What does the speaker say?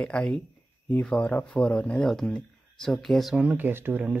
I e power of 4 అనేది అవుతుంది. So case 1, case 2 రెండు.